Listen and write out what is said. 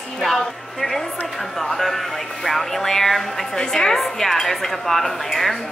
Yeah. There is like a bottom like brownie layer. I feel like there's, yeah, there's like a bottom layer.